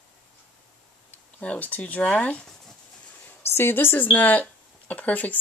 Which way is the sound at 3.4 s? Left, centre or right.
Left.